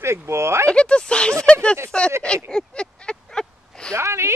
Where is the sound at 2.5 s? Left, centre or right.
Centre.